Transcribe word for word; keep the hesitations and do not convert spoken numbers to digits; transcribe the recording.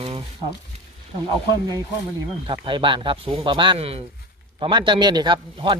ครับ ต้องเอาความใหญ่ความมันนี่มัน ครับไผ่บ้านครับ สูงประมาณ ประมาณจังเมตรนี่ครับฮอด